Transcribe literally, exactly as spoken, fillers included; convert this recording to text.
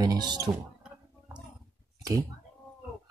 Minus two. Okay.